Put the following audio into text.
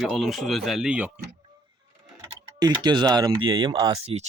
Bir olumsuz özelliği yok. İlk göz ağrım diyeyim Asi için.